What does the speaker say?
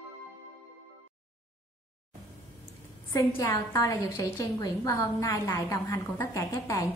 Xin chào, tôi là dược sĩ Trang Nguyễn và hôm nay lại đồng hành cùng tất cả các bạn.